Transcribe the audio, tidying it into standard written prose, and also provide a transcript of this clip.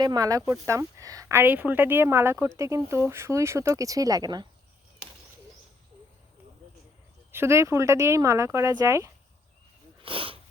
মালা করতাম। আর এই ফুলটা দিয়ে মালা করতে কিন্তু সুই সুতো কিছুই লাগে না, শুধু এই ফুলটা দিয়েই মালা করা যায়।